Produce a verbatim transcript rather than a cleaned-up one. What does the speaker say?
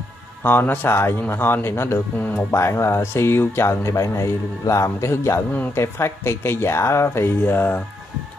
Hon nó xài, nhưng mà Hon thì nó được một bạn là siêu Trần, thì bạn này làm cái hướng dẫn cây phát cây cây giả đó, thì uh,